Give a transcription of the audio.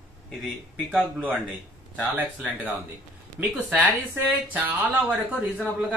ఇది peacock blue అండి, చాలా ఎక్సలెంట్ గా ఉంది. మీకు శారీసే చాలా వరకు రీజనబుల్ గా.